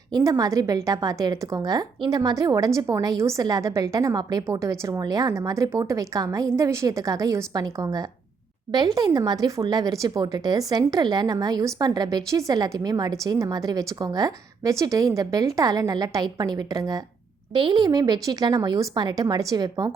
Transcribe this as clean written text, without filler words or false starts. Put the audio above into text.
இந்த மாதிரி பெல்ட்டாக பார்த்து எடுத்துக்கோங்க. இந்த மாதிரி உடஞ்சி போன யூஸ் இல்லாத பெல்ட்டை நம்ம அப்படியே போட்டு வச்சுருவோம் இல்லையா, அந்த மாதிரி போட்டு வைக்காமல் இந்த விஷயத்துக்காக யூஸ் பண்ணிக்கோங்க. பெல்ட்டை இந்த மாதிரி ஃபுல்லாக விரித்து போட்டுட்டு சென்டரில் நம்ம யூஸ் பண்ணுற பெட்ஷீட்ஸ் எல்லாத்தையுமே மடித்து இந்த மாதிரி வச்சுக்கோங்க. வச்சுட்டு இந்த பெல்ட்டால் நல்லா டைட் பண்ணி விட்டுருங்க. டெய்லியுமே பெட்ஷீட்லாம் நம்ம யூஸ் பண்ணிட்டு மடித்து வைப்போம்.